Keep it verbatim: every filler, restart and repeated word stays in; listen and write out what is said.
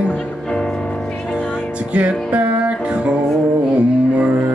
To get back homeward.